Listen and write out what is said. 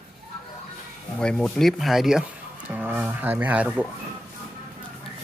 11 lít 2 đĩa cho 22 tốc độ.